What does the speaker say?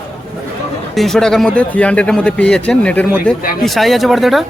300 টাকার মধ্যে, 300-এর মধ্যে পেয়ে যাচ্ছেন নেটের মধ্যে। কি সাইজ আছে বাড়িতে এটা?